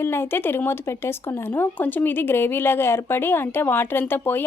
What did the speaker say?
అయితే తిరుగుమూత పెట్టేసుకున్నాను. కొంచెం ఇది గ్రేవీ లాగా ఏర్పడి, అంటే వాటర్ అంతా పోయి.